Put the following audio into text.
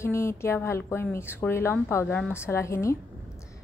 এতিয়া ভালকৈ মিক্স কৰি ল'ম পাউডাৰ মছলাখিনি।